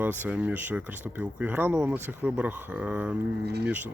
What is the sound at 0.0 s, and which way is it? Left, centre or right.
Speech, centre.